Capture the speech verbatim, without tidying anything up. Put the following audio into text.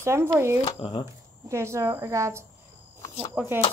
Seven for you. Uh-huh. Okay, so I got. Okay.